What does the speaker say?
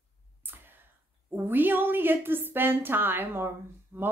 We only get to spend time, or